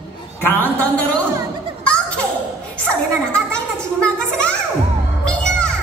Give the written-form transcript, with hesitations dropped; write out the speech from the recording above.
簡単だろ。オッケー、それならあたいたちに任せな。みんな。